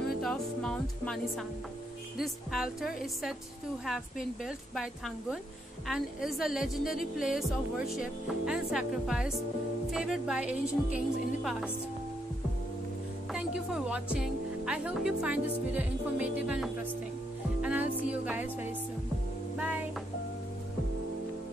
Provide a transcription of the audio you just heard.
Of Mount Manisan. This altar is said to have been built by Tangun and is a legendary place of worship and sacrifice favored by ancient kings in the past. Thank you for watching. I hope you find this video informative and interesting, and I'll see you guys very soon. Bye!